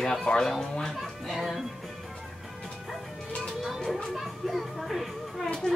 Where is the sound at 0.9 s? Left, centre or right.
Centre.